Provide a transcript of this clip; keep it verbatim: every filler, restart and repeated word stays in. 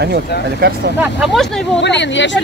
Анют, а лекарства? Так, а можно его? Блин, я еще.